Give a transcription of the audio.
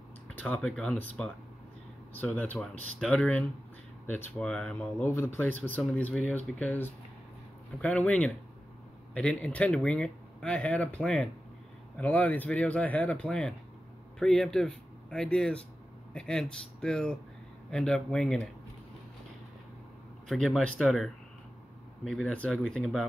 a topic on the spot. So that's why I'm stuttering. That's why I'm all over the place with some of these videos, because I'm kind of winging it. I didn't intend to wing it. I had a plan. And a lot of these videos, I had a plan. Preemptive ideas, and still end up winging it. Forgive my stutter. Maybe that's the ugly thing about